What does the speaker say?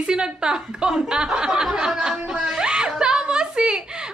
Nagtago na. Tapos si